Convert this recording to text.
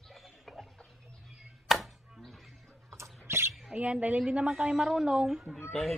Ayan, dahil hindi naman kami marunong. Hindi tayo.